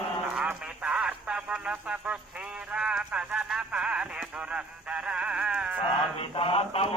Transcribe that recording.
కామితార్థములసగు క్షీరా కదన కార్య దురంధర.